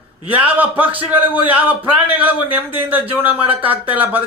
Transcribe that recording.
ಯಾವ ಪಕ್ಷಿಗಳಿಗೂ ಯಾವ ಪ್ರಾಣಿಗಳಿಗೂ ನೆಮ್ಮದಿಯಿಂದ ಜೀವನ ಮಾಡಕ್ಕಾಗ್ತಾ ಇಲ್ಲ.